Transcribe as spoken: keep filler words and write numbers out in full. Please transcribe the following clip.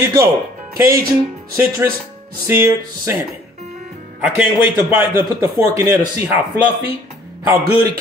You go. Cajun citrus seared salmon. I can't wait to bite to put the fork in there to see how fluffy, how good it